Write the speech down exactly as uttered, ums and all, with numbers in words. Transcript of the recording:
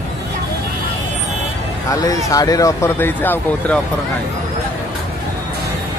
ଖାଲି ଶାଢ଼ୀରେ ଅଫର୍ ଦେଇଛି, ଆଉ କୋଉଥିରେ ଅଫର୍ ନାହିଁ।